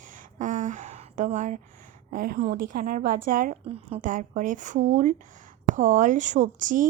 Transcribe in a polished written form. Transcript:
তোমার মুদিখানার বাজার, তারপরে ফুল, ফল, সবজি।